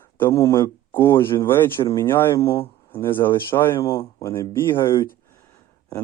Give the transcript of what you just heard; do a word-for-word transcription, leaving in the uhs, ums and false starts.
Тому ми кожен вечір міняємо, не залишаємо, вони бігають.